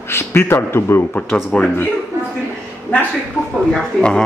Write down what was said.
Szpital tu był podczas wojny. W tych naszych pokojach. Aha.